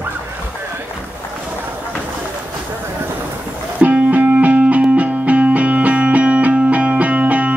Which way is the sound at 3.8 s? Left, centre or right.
Right.